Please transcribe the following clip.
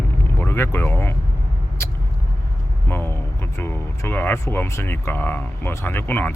모르겠고요. 뭐 그쪽 제가 알 수가 없으니까 뭐 사냥꾼은 안.